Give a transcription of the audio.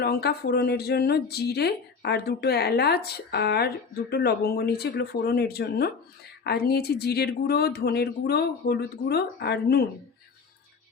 লঙ্কা ফোড়নের জন্য, জিরে আর দুটো এলাচ আর দুটো লবঙ্গ নিয়েছি, এগুলো ফোড়নের জন্য। আর নিয়েছি জিরের গুঁড়ো, ধনের গুঁড়ো, হলুদ গুঁড়ো আর নুন।